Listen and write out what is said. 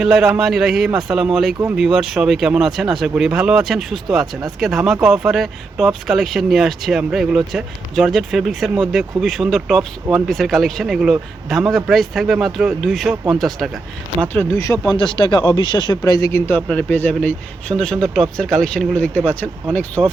বিসমিল্লাহির রহমানির রহিম। আসসালামু আলাইকুম ভিউয়ার্স, সবাই কেমন আছেন? আশা করি ভালো আছেন, সুস্থ আছেন। আজকে ধামাকা অফারে টপস কালেকশন নিয়ে আসছি আমরা। এগুলো হচ্ছে জর্জেট ফেব্রিক্সের মধ্যে খুবই সুন্দর টপস ওয়ান পিসের কালেকশন। এগুলো ধামাকা প্রাইস থাকবে মাত্র 250 টাকা। মাত্র 250 টাকা অবিশ্বাস্য প্রাইসে কিন্তু আপনারা পেয়ে যাবেন এই সুন্দর সুন্দর টপসের কালেকশনগুলো। দেখতে পাচ্ছেন অনেক সফট।